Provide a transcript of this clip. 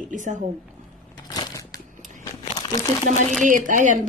Isahog. Pusit na maliliit. Ayan.